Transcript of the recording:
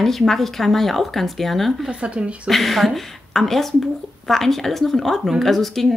Eigentlich mag ich Karl May ja auch ganz gerne. Was hat dir nicht so gefallen? Am ersten Buch war eigentlich alles noch in Ordnung. Also es ging